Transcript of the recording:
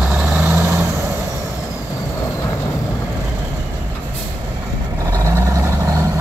(no speech)